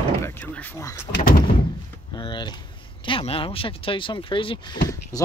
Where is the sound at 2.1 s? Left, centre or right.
Centre.